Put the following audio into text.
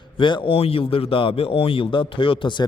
Ve 10 yıldır da abi 10 yılda Toyota.